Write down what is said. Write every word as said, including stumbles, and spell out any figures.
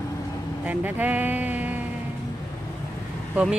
แทนแทน บ่มี